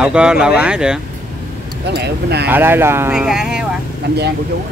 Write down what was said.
Lậu cơ lậu ái được. Ở đây là Nam Giang của chú.